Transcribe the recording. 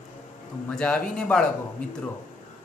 તો મજા આવી ને બાળકો, મિત્રો?